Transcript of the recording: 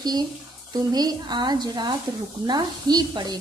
तुम्हें आज रात रुकना ही पड़ेगा।